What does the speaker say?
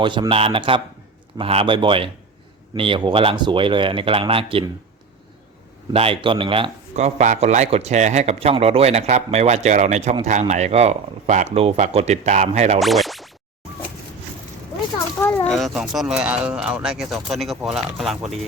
ชำนาญนะครับ มาหาบ่อยๆ นี่โอ้โหกำลังสวยเลย อันนี้กำลังน่ากิน ได้อีกต้นหนึ่งแล้ว ก็ฝากกดไลค์กดแชร์ให้กับช่องเราด้วยนะครับ ไม่ว่าเจอเราในช่องทางไหนก็ฝากดูฝากกดติดตามให้เราด้วย ไม่สองต้นเลย เออสองต้นเลยเอาเออเอาได้แค่สองต้นนี้ก็พอละกำลังพอดี